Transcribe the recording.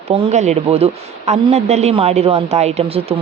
ಪೊಂಗಲ್ ಇಡ್ಬೋದು. ಅನ್ನದಲ್ಲಿ ಮಾಡಿರುವಂಥ ಐಟಮ್ಸು.